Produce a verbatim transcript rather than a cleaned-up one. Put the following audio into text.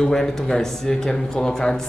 Eu, Wellington Garcia, quero me colocar à